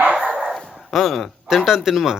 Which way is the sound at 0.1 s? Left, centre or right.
Right.